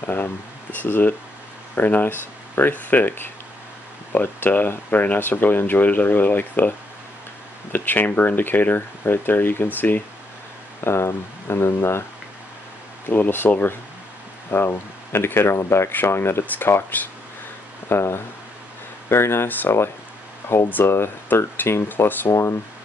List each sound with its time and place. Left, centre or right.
0.0 s speech: left
7.7 s speech: left
10.8 s speech: left
13.1 s speech: left
17.8 s speech: left
20.7 s speech: left
22.3 s speech: left